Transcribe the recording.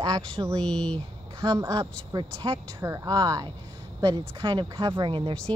Actually come up to protect her eye, but it's kind of covering, and there seems